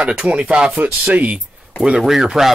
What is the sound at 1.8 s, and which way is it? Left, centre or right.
Speech, centre.